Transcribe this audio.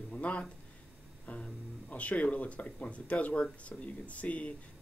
Will not. I'll show you what it looks like once it does work so that you can see.